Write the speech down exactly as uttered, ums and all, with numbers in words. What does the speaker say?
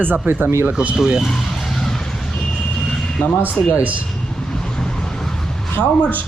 Zapytam, ile kosztuje. Namaste, guys. How much?